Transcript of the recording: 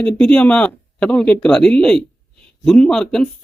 பிரியமா? கடவுள் கேட்கிறார். இல்லை. துன்மார்க்கன்.